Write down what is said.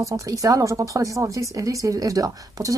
Centre X, alors je contrôle la distance F x et F de A. Pour tout.